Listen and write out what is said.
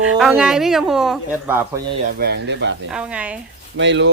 เอาไงพี่กำพู เฮ็ดบาปพ่อใหญ่แหวงได้บาปนี่ เอาไง ไม่รู้